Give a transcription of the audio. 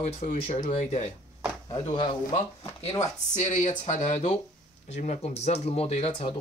يطفيو ويشعلوا هيدايا. هادو ها هما. كاين واحد السيريات بحال هادو، جبنا لكم بزاف د الموديلات هادو.